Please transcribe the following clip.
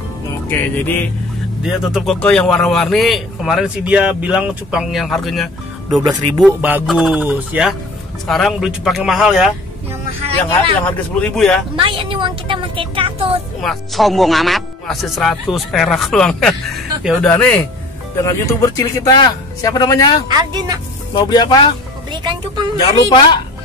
Oke, jadi dia tetap kekeh yang warna-warni. Kemarin sih dia bilang cupang yang harganya 12.000 bagus ya. Sekarang beli cupang yang mahal ya. Yang mahal yang harga 10.000 ya. Lumayan nih uang kita masih 100. Mas, sombong amat. Masih 100 perak doang. Ya udah nih, dengan YouTuber cilik kita, siapa namanya? Arjuna. Mau beli apa? Mau belikan cupang. Jangan lupa.